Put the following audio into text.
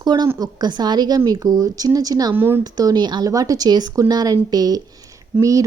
ఒక్కసారిగా మీకు చిన్న చిన్న అమౌంట్తోనే అలవాటు చేసుకున్నారంటే మీరు.